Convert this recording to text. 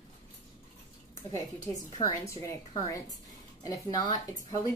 Okay, if you tasted currants, you're gonna get currants. And if not, it's probably